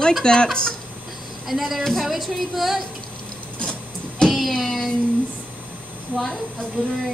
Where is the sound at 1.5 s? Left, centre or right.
Centre.